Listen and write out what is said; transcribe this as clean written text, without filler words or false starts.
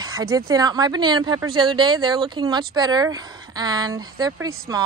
I did thin out my banana peppers the other day. They're looking much better and they're pretty small.